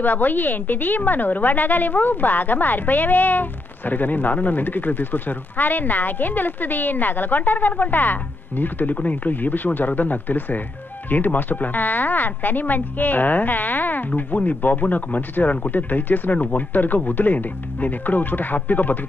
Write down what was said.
బాబోయ్, ఏంటిది మన ఊరు వాడాగాలేవు, బాగా మారిపోయావే. సరే కానీ నాన్న నన్ను ఎందుకు ఇక్కడ తీసుకొచ్చారు? అరే నాకేం తెలుస్తుంది, నగలు కొంటాను కనుకుంటా. నీకు తెలియకుండా ఇంట్లో ఏ విషయం జరగదని నాకు తెలిసే. ఏంటి మాస్టర్ ప్లాన్? అంతా నీ మంచికే. నువ్వు నీ బాబు నాకు మంచి చేయాలనుకుంటే దయచేసి నన్ను ఒంటరిగా వదిలేయండి. నేను ఎక్కడో ఒక చోట హ్యాపీగా బతుకుతాను.